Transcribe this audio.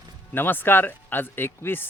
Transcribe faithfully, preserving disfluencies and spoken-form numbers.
नमस्कार. आज एकवीस.